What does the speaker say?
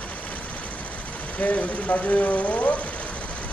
오케이, 여기 좀 봐줘요.